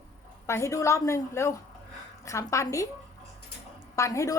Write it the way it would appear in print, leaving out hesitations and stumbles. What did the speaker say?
ปั่นให้ดูรอบนึงเร็ว ขำปั่นดิ ปั่นให้ดู